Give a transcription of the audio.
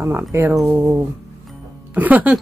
Tama, pero.